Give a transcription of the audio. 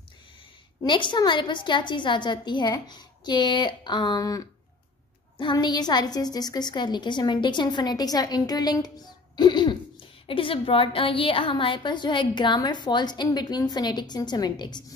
Next हमारे पास क्या चीज़ आ जाती है कि हमने ये सारी चीज़ डिस्कस कर ली कि semantics and phonetics are interlinked. It is a broad, ये हमारे पास जो है grammar falls in between phonetics and semantics.